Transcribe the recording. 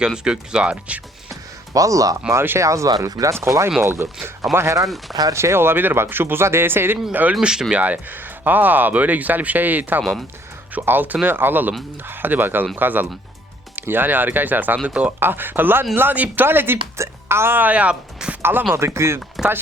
Okyanus gökyüzü hariç. Valla mavi şey az varmış. Biraz kolay mı oldu? Ama her an her şey olabilir. Bak şu buza değseydim ölmüştüm yani. Aa, böyle güzel bir şey, tamam. Şu altını alalım. Hadi bakalım kazalım. Yani arkadaşlar sandıkta o... Ah, lan lan iptal et iptal. Aa ya pf, alamadık. Taş.